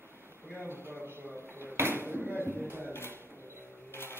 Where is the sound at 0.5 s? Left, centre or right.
Right.